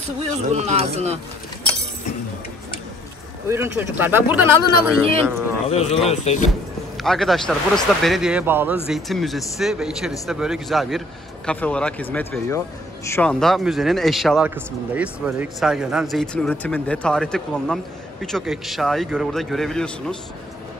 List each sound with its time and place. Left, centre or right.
0.5 s speech: centre
3.4 s speech: centre
5.7 s speech: centre
7.0 s speech: centre